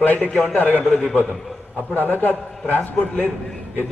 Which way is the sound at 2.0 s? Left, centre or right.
Left.